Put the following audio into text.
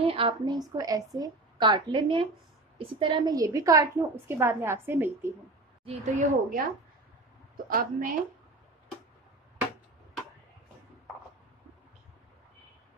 आपने इसको ऐसे काट लेने हैं। इसी तरह मैं ये भी काट लूँ, उसके बाद मैं आपसे मिलती हूँ। जी तो ये हो गया। तो अब मैं